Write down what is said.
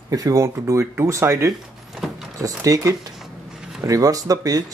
If you want to do it two-sided, just take it, reverse the page.